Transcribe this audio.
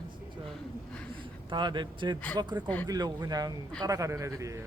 진짜 다 제 누가 크래커 옮기려고 그냥 따라가는 애들이에요.